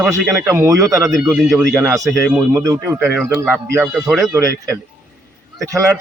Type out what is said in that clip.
পাশাপাশি এখানে একটা মইও তারা দীর্ঘদিন যাবত এখানে আছে, সেই মইর মধ্যে উঠে উঠে এর মধ্যে লাফ দিয়া উঠে ধরে ধরে খেলে। তো খেলার।